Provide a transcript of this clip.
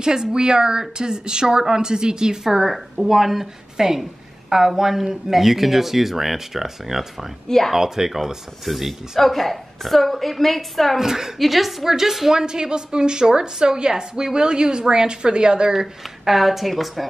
Because we are short on tzatziki for one thing. One meal. You can just use ranch dressing, that's fine. Yeah. I'll take all the tzatziki stuff. Okay. So it makes, we're just 1 tablespoon short. So yes, we will use ranch for the other tablespoon.